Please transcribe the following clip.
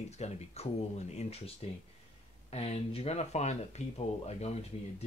It's going to be cool and interesting. And you're going to find that people are going to be